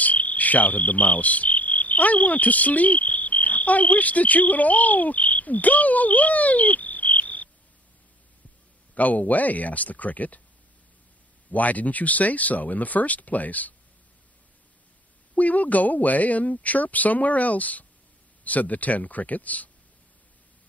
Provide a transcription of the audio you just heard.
Shouted the mouse. "I want to sleep. I wish that you would all go away." "Go away?" asked the cricket. "Why didn't you say so in the first place?" "We will go away and chirp somewhere else," said the 10 crickets.